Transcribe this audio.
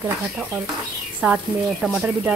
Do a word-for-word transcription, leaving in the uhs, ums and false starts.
रखा था और साथ में टमाटर भी डाल।